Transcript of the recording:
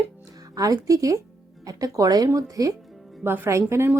আরেকদিকে একটা কড়াইয়ের মধ্যে বা ফ্রাইং প্যানের মধ্যে।